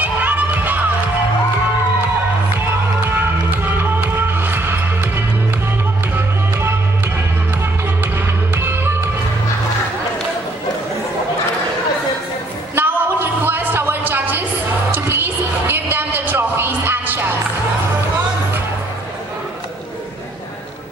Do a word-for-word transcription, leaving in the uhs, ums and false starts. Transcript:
Now I would request our judges to please give them the trophies and shells.